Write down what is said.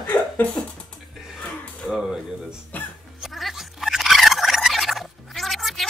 Oh my goodness.